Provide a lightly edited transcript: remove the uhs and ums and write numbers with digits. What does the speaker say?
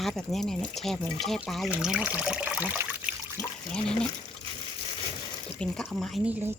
แบบเนี้ยเนี่ยแช่หมูแช่ปลาอย่างเงี้ยนะจ๊ะนะ เนี่ยนะเนี่ย จะเป็นก็เอามาไอ้นี่เลย